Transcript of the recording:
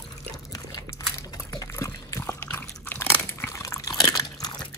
(no speech)